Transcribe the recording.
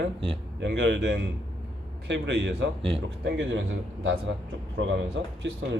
예. 연결된 케이블에 의해서 예. 이렇게 당겨지면서 나사가 쭉 돌아가면서 피스톤을.